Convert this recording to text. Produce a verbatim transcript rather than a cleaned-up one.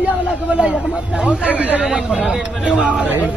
वाला के बोला हम अपना।